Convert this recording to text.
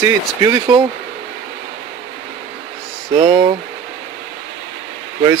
See, it's beautiful. So, very